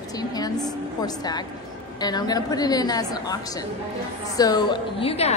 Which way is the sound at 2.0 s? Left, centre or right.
Centre.